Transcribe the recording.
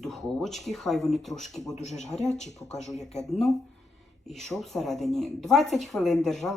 Духовочки, хай вони трошки, бо дуже ж гарячі, покажу, яке дно. І що всередині. 20 хвилин держала.